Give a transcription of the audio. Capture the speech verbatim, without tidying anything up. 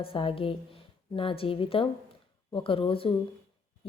సాగే నా జీవితం ఒకరోజు.